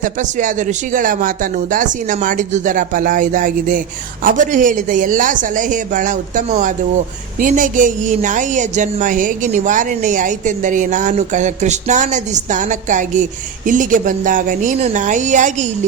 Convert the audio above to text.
ತಪಸ್ವಿಯಾದ ಋಷಿಗಳ ಮಾತನ್ನು ಉದಾಸೀನ ಮಾಡಿದುದರ ಫಲ ಇದಾಗಿದೆ. ಅವರು ಹೇಳಿದ ಎಲ್ಲ ಸಲಹೆ ಬಹಳ ಉತ್ತಮವಾದವು. ನಿನಗೆ ಈ ನಾಯಿಯ ಜನ್ಮ ಹೇಗೆ ನಿವಾರಣೆಯಾಯಿತೆಂದರೆ, ನಾನು ಕೃಷ್ಣಾನದಿ ಸ್ನಾನಕ್ಕಾಗಿ ಇಲ್ಲಿಗೆ ಬಂದಾಗ ನೀನು ನಾಯಿಯಾಗಿ ಇಲ್ಲಿ.